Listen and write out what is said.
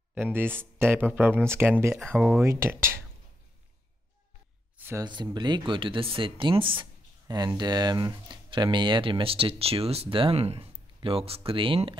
Then this type of problems can be avoided. So simply go to the settings, and from here you must choose the lock screen.